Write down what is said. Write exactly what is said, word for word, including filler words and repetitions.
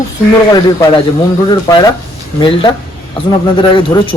খুব সুন্দর কোয়ালিটির পায়রা আছে, মোম ঠোঁটের পায়রা মেলটা। আসুন আপনাদের আগে ধরে।